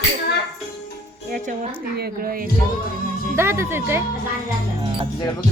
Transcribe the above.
याच्यावरती वेगळं, याच्यावरती म्हणजे. 10च येते.